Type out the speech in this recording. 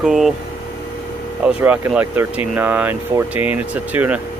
Cool. I was rocking like 13.9, 14. It's a 2 and a